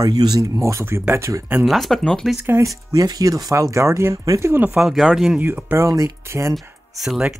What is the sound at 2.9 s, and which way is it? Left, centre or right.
Speech, right.